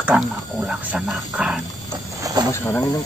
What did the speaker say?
Akan aku laksanakan. Coba sekarang ini.